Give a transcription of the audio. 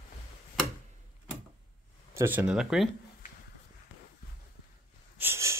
Si accende da qui.